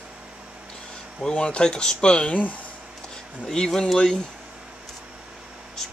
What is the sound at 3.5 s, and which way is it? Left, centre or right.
Speech, centre.